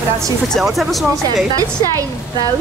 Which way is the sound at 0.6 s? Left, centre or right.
Centre.